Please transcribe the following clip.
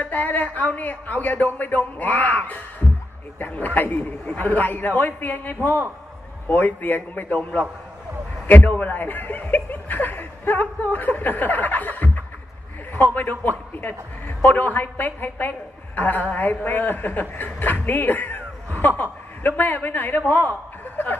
แต่เลยเอานี่เอายาดมไปดม ว้าวไอ้จังไร อะไรแล้ว โอ้ยเซียนไงพ่อ โอ้ยเสียงกูไม่ดมหรอก แกดมอะไร พ่อไม่ดมโป๊ยเซียนพ่อดมไฮเป๊กไฮเป๊ก ไอ้เป๊ก นี่พ่อแล้วแม่ไปไหนนะพ่อ